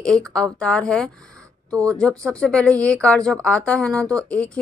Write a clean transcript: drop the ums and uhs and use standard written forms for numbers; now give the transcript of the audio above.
एक अवतार है। तो जब सबसे पहले ये कार्ड जब आता है ना, तो एक ही।